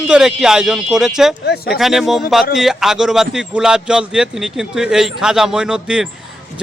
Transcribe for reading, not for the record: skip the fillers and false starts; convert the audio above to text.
সুন্দর একটি আয়োজন করেছে। এখানে মোমবাতি, আগরবাতি, গোলাপ জল দিয়ে তিনি কিন্তু এই খাজা মঈনুদ্দিন।